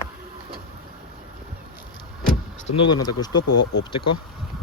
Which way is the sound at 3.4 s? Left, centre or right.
Left.